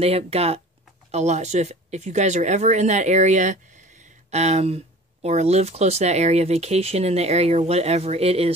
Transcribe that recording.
They have got a lot. So if you guys are ever in that area, or live close to that area, vacation in the area or whatever, it is